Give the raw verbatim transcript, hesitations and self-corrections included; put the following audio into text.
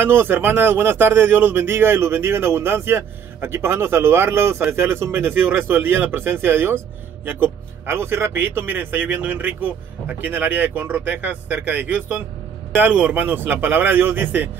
Hermanos, hermanas, buenas tardes, Dios los bendiga y los bendiga en abundancia. Aquí pasando a saludarlos, a desearles un bendecido resto del día en la presencia de Dios. Y algo así rapidito, miren, está lloviendo bien rico aquí en el área de Conroe, Texas, cerca de Houston. Algo, hermanos, la palabra de Dios dice: